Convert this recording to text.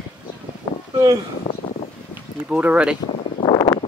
You bored already?